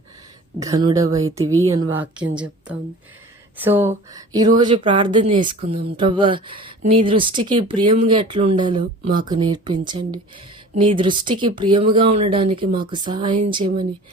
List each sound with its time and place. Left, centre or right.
0.6 s a woman's voice: centre